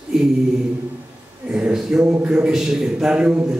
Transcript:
Y ejerció, creo que secretario de